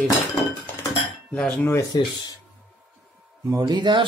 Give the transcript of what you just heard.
Las nueces molidas.